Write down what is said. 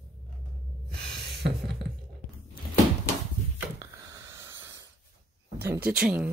Time to change.